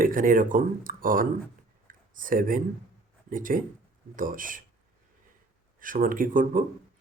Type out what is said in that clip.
এখানে এরকম 1 7 নিচে 10 সমান কি করব?